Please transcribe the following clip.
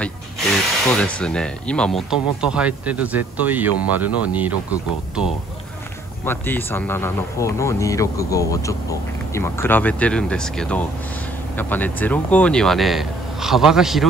はい、ですね、今もともと履いてる ZE40 の265と、T37 の方の265をちょっと今比べてるんですけど、やっぱね05にはね幅が広